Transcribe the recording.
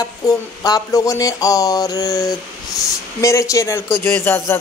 आपको आप लोगों ने, और मेरे चैनल को जो है ज़्यादा।